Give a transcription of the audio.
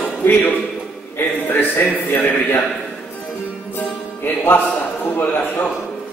Suspiros en presencia de brillantes. Qué guasa tuvo el gachó.